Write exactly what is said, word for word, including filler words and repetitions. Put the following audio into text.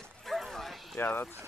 Yeah, that's.